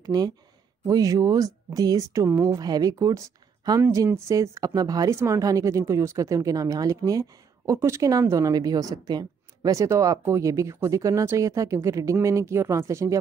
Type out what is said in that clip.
लिखने। We use these to move heavy goods. हम जिनसे अपना भारी सामान उठाने के लिए जिनको यूज़ करते हैं, उनके नाम यहाँ लिखने हैं और कुछ के नाम दोनों में भी हो सकते हैं। वैसे तो आपको ये भी खुद ही करना चाहिए था, क्योंकि रीडिंग मैंने की और ट्रांसलेशन भी।